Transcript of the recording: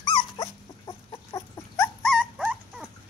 (no speech)